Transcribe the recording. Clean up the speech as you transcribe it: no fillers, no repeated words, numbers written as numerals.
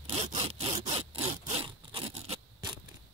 (no speech)